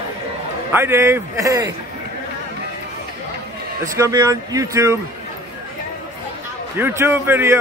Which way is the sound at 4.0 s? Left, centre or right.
Centre.